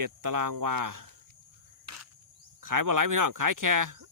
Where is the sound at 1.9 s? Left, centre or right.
Right.